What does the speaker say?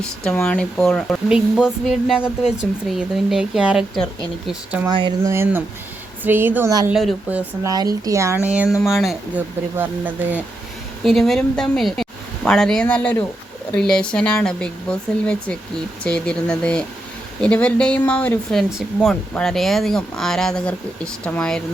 ഇഷ്ടമാണിപ്പോൾ. Big boss വീടിനകത്ത് വെച്ചും ശ്രീതുവിന്റെ character എനിക്കിഷ്ടമായിരുന്നു എന്നും ശ്രീതു നല്ലൊരു പേഴ്സണാലിറ്റിയാണ് എന്നുമാണ് ഗബ്രി പറഞ്ഞത്. ഇരുവരും തമ്മിൽ വളരെ നല്ലൊരു റിലേഷനാണ് ബിഗ് ബോസിൽ വെച്ച് കീപ്പ് ചെയ്തിരുന്നത്. ഇരുവരുടെയും ആ ഒരു ഫ്രണ്ട്ഷിപ്പ് ബോണ്ട് വളരെയധികം ആരാധകർക്ക് ഇഷ്ടമായിരുന്നു.